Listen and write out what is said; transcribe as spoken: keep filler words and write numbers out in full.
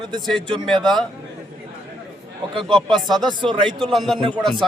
సేద్యం మీద ఒక గొప్ప సదస్సు రైతులందరినీ కూడా.